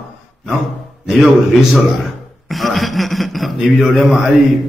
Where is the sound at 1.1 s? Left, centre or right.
Centre.